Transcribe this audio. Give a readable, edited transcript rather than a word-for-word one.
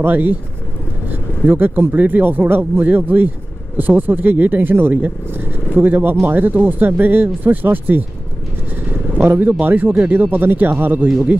आएगी जो कि completely of road है। मुझे अभी सोच सोच के यही टेंशन हो रही है क्योंकि जब हम आए थे तो उस टाइम पे उसमें स्लश थी और अभी तो बारिश होके हटी तो पता नहीं क्या हालत हुई होगी।